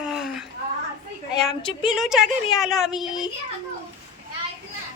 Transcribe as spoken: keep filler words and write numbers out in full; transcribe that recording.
आमच्या पिलूच्या घरी आलो आम्ही.